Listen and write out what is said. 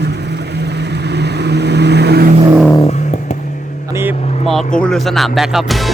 นี่มอกูหรือสนามแดกครับ